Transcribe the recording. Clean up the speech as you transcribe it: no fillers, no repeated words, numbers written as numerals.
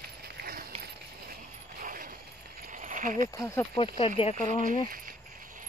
सभी थोड़ा सपोर्ट कर दिया करो हमें।